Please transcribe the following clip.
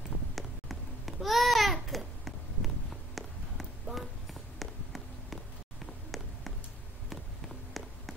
Look! Bonus.